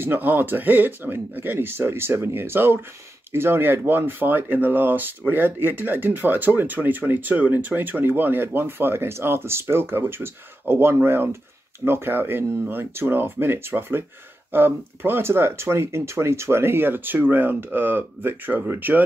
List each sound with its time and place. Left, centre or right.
0.0 s speech: right